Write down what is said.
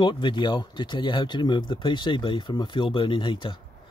Short video to tell you how to remove the PCB from a fuel burning heater.